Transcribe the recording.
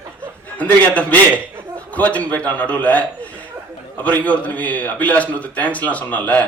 வந்திருக்கியா தம்பி? கோச்சின்னு போயிட்டான் நடுவில். அப்புறம் இங்கே ஒருத்தன் அபிலாஷ்னு ஒருத்தர் தேங்க்ஸ்லாம் சொன்னான்ல.